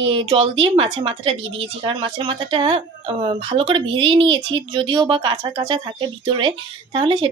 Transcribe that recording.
জল দিয়ে মাছের মাথাটা দিয়ে দিয়েছি, কারণ মাছের মাথাটা ভালো করে ভেজেই নিয়েছি, যদিও বা কাঁচা কাঁচা থাকে ভিতরে, তাহলে।